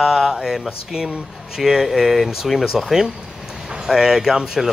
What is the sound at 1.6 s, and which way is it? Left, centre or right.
Speech, centre.